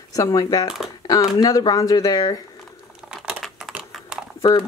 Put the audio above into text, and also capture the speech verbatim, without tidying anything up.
Something like that. Um, another bronzer there for